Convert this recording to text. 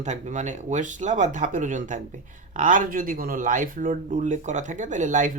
থাকবে, মানে ওয়েস্টলা বা ধাপের ওজন থাকবে। আর যদি কোনো লাইফ লোড উল্লেখ করা থাকে তাহলে লাইফ।